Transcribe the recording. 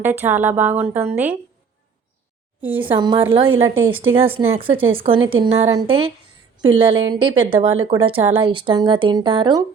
అంటే చాలా బాగుంటుంది. ఈ సమ్మర్లో ఇలా టేస్టీగా స్నాక్స్ చేసుకొని తిన్నారంటే పిల్లలేంటి పెద్దవాళ్ళు కూడా చాలా ఇష్టంగా తింటారు.